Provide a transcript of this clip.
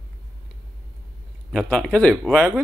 Já tá, quer dizer, vai aguentar.